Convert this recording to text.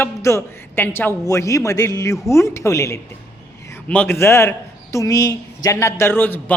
शब्द त्यांच्या वहीमध्ये लिहून ठेवलेले आहेत. मग जर तुम्ही ज्यांना दररोज.